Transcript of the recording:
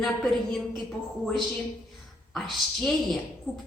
На пір'їнки похожі. А ще є.